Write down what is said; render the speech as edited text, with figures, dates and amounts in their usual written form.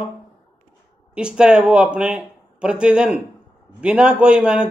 इस तरह वो अपने प्रतिदिन बिना कोई मेहनत।